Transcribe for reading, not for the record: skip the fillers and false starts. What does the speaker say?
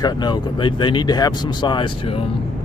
Cutting oak, they need to have some size to them.